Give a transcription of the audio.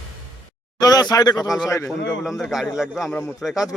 দাদা সাইডে কথা। সকালবেলায় ফোন করে বললাম আমাদের গাড়ি লাগবে, আমরা মথুরায় কাজ।